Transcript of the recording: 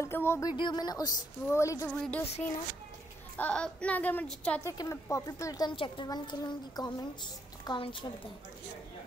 बल्कि वो वीडियो मैंने उस वो वाली जो वीडियो थी ना अपना, अगर मुझे चाहते कि मैं Poppy play time chapter 1 खेलूँगी, comments में बताएं।